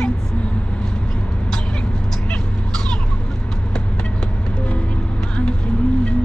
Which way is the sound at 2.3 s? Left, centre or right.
Left.